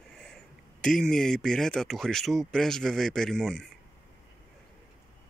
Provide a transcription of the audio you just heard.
Τίμιε υπηρέτα του Χριστού, πρέσβευε υπέρ ημών.